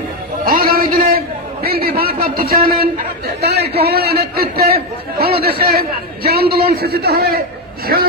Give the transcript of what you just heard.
আগামী দিনে বিএনপি ভারপ্রাপ্ত চেয়ারম্যান তারেক রহমানের নেতৃত্বে বাংলাদেশে যে আন্দোলন সূচিত হবে, সে।